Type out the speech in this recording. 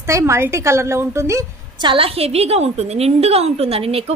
Multi కలర్లో ఉంటుంది, చాలా హెవీగా ఉంటుంది, నిండుగా ఉంటుందండి. నెక్.